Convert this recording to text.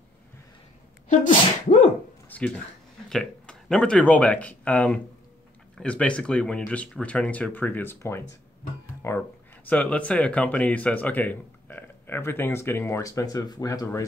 Woo! Excuse me. Okay. Number three, rollback is basically when you're just returning to a previous point. Or so let's say a company says, okay, everything's getting more expensive. We have to raise